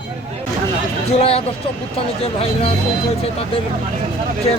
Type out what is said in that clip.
July August অভ্যুত্থানে যে ভাইরা শহীদ হয়েছে তাদের যে